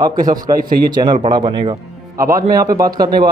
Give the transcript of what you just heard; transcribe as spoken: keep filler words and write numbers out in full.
आपके सब्सक्राइब से ये चैनल बड़ा बनेगा। अब आज मैं यहाँ पे बात करने वाला।